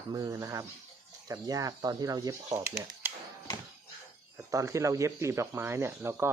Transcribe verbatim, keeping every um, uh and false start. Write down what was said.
มือนะครับ จับยากตอนที่เราเย็บขอบเนี่ย แต่ตอนที่เราเย็บกลีบดอกไม้เนี่ยเราก็